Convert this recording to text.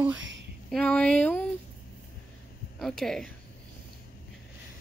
Now I am. Okay.